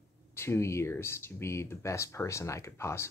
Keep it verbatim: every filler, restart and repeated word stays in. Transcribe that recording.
two years to be the best person I could possibly.